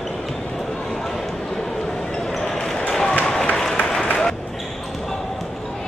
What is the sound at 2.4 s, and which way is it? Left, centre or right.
Basketball bounce, centre.